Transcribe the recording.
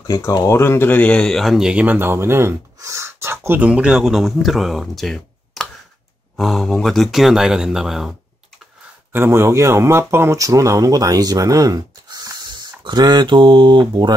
그러니까 어른들에 대한 얘기만 나오면은 자꾸 눈물이 나고 너무 힘들어요. 이제 뭔가 느끼는 나이가 됐나 봐요. 그래서 뭐 여기에 엄마 아빠가 뭐 주로 나오는 건 아니지만은 그래도.